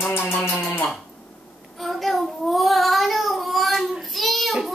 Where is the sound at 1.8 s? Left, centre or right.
Centre.